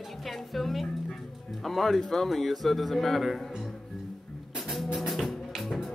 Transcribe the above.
You can film me? I'm already filming you, so it doesn't matter.